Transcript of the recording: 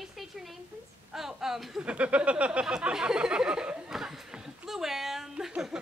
You state your name, please? Oh, Luann.